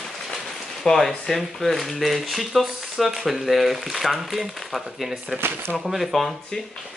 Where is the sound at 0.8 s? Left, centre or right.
Centre.